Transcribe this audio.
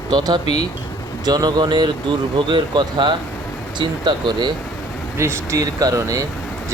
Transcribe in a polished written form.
তথাপি জনগণের দুর্ভোগের কথা চিন্তা করে বৃষ্টির কারণে।